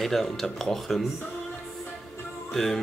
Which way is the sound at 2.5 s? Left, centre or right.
Centre.